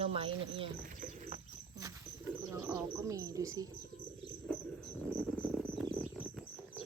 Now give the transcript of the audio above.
หน่อไม้เนี่ย กำลังออกก็มีดูสิ